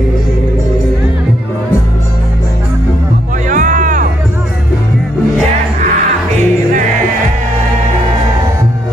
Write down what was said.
Apa yo? Yen akhire.